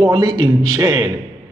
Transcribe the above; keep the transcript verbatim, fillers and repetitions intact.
In chain.